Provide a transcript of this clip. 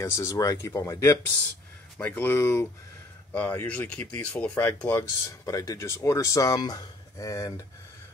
This is where I keep all my dips, my glue. I usually keep these full of frag plugs, but I did just order some, and